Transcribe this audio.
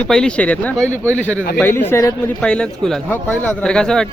पहिली शर्यत ना? पहिली पहिली शर्यत आहे. पहिली शर्यत म्हणजे पहिलाच गुलाल. हा, पहिला. तर कसं वाटतं?